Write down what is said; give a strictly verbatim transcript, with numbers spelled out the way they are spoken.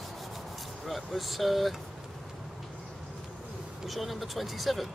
Right, was uh, was your number twenty-seven?